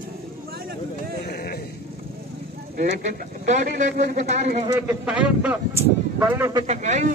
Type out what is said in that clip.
लेकिन body language बता रही है कि शायद बल्ले से टकराई।